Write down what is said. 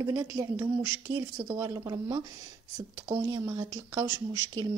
البنات اللي عندهم مشكل في تدوار المرمى صدقوني ما غتلقاوش مشكل.